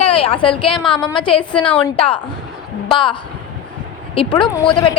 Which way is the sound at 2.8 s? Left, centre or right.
Centre.